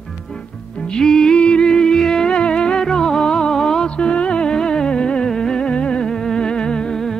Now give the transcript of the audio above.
Gigli e rose.